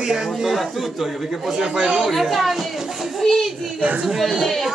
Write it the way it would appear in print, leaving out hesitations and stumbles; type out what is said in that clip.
Controlla tutto io, perché posso fare errori. Natale, si fidi del suo collega.